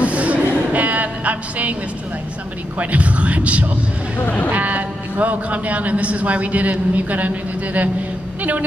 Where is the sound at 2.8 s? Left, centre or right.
Right.